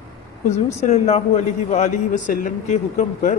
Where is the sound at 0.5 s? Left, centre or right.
Left.